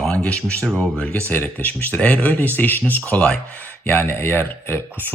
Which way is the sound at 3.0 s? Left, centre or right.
Left.